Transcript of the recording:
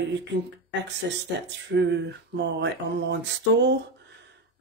You can access that through my online store.